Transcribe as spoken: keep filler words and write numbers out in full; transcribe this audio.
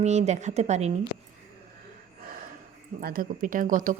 আমি দেখাতে পারিনি। বাঁধাকপিটা গত।